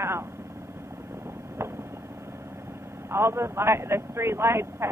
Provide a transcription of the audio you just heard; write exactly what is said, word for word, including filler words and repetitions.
All the light, the street lights.